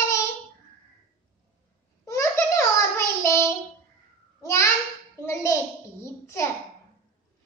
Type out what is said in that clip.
നിങ്ങൾക്കെന്നെ ഓർമ്മയില്ലേ? ഞാൻ നിങ്ങളുടെ ടീച്ചർ.